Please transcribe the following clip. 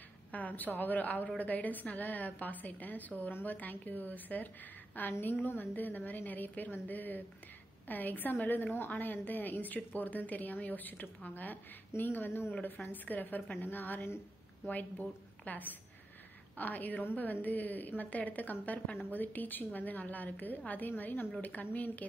So அவரோட கைடன்ஸ்னால pass ஆகிட்டேன். So ரொம்ப thank you sir. நீங்களும் வந்து இந்த மாதிரி நிறைய பேர் வந்து எக்ஸாம் எழுதணும், ஆனால் எந்த இன்ஸ்டியூட் போகிறதுன்னு தெரியாமல் யோசிச்சுட்ருப்பாங்க. நீங்கள் வந்து உங்களோட ஃப்ரெண்ட்ஸ்க்கு ரெஃபர் பண்ணுங்கள். RN white board class. இது ரொம்ப வந்து மற்ற இடத்த கம்பேர் பண்ணும்போது டீச்சிங் வந்து நல்லா இருக்குது. அதே மாதிரி நம்மளுடைய கன்வீனியன்ட்க்கு.